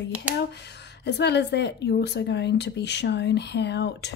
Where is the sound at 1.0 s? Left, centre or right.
Left.